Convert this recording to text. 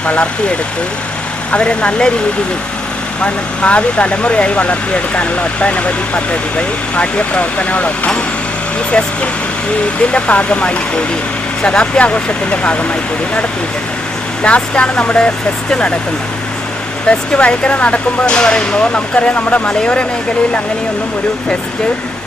വളർത്തിയെടുത്ത് അവരെ നല്ല രീതിയിൽ ഭാവി തലമുറയായി വളർത്തിയെടുക്കാനുള്ള ഒട്ടനവധി പദ്ധതികൾ പാഠ്യപ്രവർത്തനങ്ങളൊപ്പം ഈ ഫെസ്റ്റിൽ ഇതിന്റെ ഭാഗമായി കൂടി, ശതാബ്ദി ആഘോഷത്തിന്റെ ഭാഗമായി കൂടി നടത്തിയിട്ടുണ്ട്. ലാസ്റ്റാണ് നമ്മുടെ ഫെസ്റ്റ് നടക്കുന്നത്. ഫെസ്റ്റ് വയക്കര നടക്കുമ്പോൾ എന്ന് പറയുമ്പോൾ നമുക്കറിയാം, നമ്മുടെ മലയോര മേഖലയിൽ അങ്ങനെയൊന്നും ഒരു ഫെസ്റ്റ്.